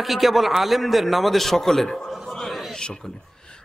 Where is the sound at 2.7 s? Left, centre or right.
Centre.